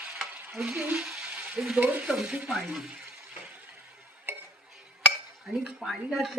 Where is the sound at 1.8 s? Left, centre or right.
Right.